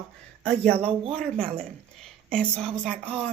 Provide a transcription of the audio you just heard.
A yellow watermelon. And so I was like, oh,